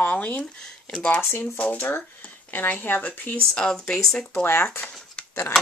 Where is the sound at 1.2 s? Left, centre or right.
Left.